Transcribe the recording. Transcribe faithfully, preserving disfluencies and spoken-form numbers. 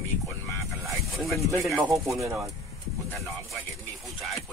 มีคนมากันหลายคน มันเป็นมันเป็นบ่หกคูณเลยนะวัน คุณถนอมก็เห็นมีผู้ชายคน